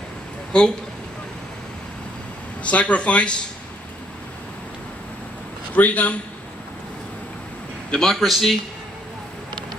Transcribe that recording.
Hope, sacrifice, freedom, democracy.